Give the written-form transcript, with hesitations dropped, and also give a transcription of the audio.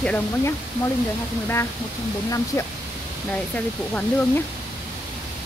Triệu đồng các bác nhé. Morning đời 2013, 145 triệu. Đấy, xe dịch vụ hoàn lương nhé.